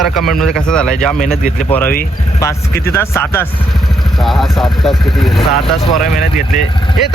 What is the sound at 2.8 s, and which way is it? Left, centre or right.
Speech, centre.